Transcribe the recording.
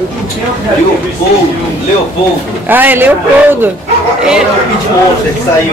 Leopoldo. Leopoldo. Ah, é Leopoldo. É o Pit Monster que saiu.